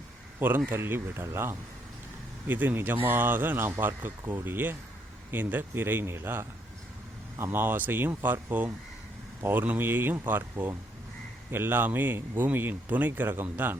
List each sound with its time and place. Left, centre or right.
0.3 s speech: right
2.5 s speech: right